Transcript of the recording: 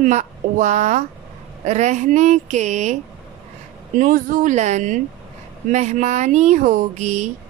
मअवा रहने के, नुज़ुलन मेहमानी होगी।